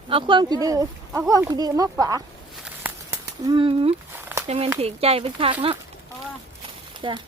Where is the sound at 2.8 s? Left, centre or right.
Centre.